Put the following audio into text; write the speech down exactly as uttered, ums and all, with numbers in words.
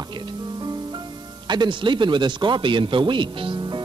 I've been sleeping with a scorpion for weeks.